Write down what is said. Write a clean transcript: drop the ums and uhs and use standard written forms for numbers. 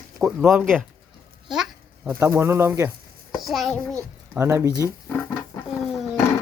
નામ કે? તાર બોનનું નામ કે? અને બીજી?